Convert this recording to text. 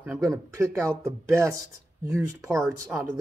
And I'm going to pick out the best used parts onto